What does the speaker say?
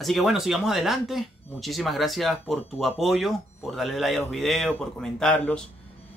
Así que bueno, sigamos adelante. Muchísimas gracias por tu apoyo, por darle like a los videos, por comentarlos.